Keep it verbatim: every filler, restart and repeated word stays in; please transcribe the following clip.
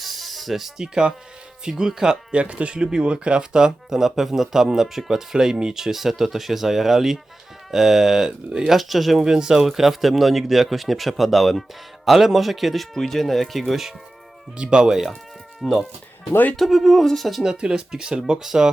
Ze sticka. Figurka, jak ktoś lubi Warcrafta, to na pewno tam na przykład Flamey czy Seto to się zajarali. E, ja szczerze mówiąc za Warcraftem no nigdy jakoś nie przepadałem. Ale może kiedyś pójdzie na jakiegoś giveawaya. No. No i to by było w zasadzie na tyle z Pixelboxa.